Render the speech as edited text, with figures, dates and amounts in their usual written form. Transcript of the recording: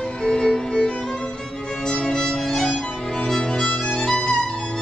(no speech)